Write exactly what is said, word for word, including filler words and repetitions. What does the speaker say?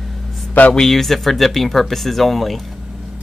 But we use it for dipping purposes only.